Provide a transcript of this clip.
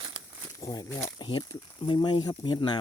พออีกแล้ว เห็ดใหม่ๆ ครับ เห็ดนา